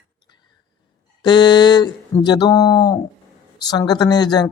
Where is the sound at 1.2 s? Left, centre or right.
Centre.